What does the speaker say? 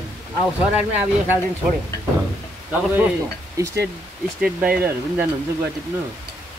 अब सरार पनि अब यो सालदेखि छोड्यो। तपाईँ स्टेट बाहिरहरू पनि जानुहुन्छ गुवा टिप्नु?